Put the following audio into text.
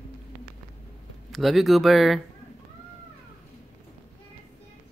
Love you, Goober.